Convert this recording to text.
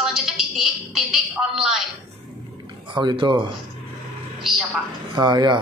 Selanjutnya titik, titik online. Oh gitu. Iya, Pak. Ah ya.